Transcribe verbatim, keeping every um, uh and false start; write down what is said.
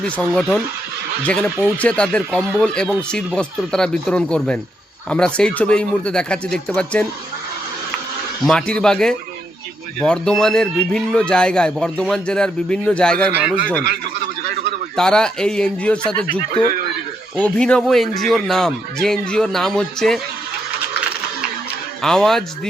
সংগঠন, যেখানে পৌঁছে তাদের কম্বল এবং শীত বস্ত্র তারা বিতরণ করবেন। আমরা সেই ছবি এই মুহূর্তে দেখাচ্ছি, দেখতে পাচ্ছেন মাটির বাগে বর্ধমানের বিভিন্ন জায়গায়, বর্ধমান জেলার বিভিন্ন জায়গায় মানুষজন তারা এই এনজিওর সাথে যুক্ত। অভিনব এনজিওর নাম, যে এনজিওর নাম হচ্ছে আওয়াজ।